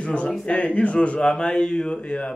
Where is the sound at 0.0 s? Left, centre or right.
Left.